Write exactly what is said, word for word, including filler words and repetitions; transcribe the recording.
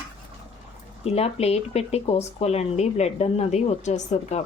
ఇలా ప్లేట్ పెట్టి కోసుకోవాలండి, బ్లడ్ అన్నది వచ్చేస్తుంది కాబట్టి.